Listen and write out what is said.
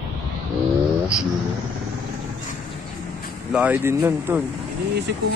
Lahi din nun, tol. Iniisip ko.